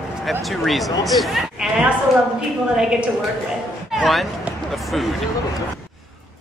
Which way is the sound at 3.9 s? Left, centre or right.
Centre.